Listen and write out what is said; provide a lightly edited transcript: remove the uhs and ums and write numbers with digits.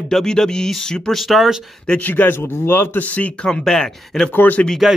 WWE superstars that you guys would love to see come back. And of course, if you guys